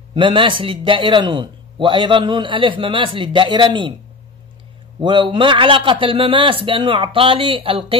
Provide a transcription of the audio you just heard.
مماس للدائرة نون، وأيضا نون ألف مماس للدائرة ميم. وما علاقة المماس بأنه أعطالي القيمة؟